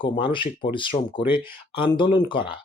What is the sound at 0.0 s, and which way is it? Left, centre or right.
Speech, centre.